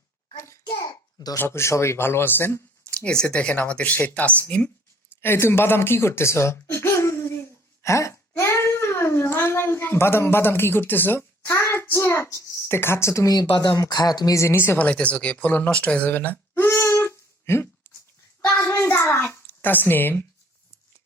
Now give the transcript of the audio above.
দর্শক সবাই ভালো আছেন। এসে দেখেন আমাদের সেই তাসনিম। এই তুমি বাদাম কি করতেছো? হ্যাঁ, বাদাম বাদাম কি করতেছো? তে খাচ্ছ তুমি বাদাম? খা তুমি এই যে নিচে ফেলাইতেছো, কে ফলন নষ্ট হয়ে যাবে না? হুম তাসনিম।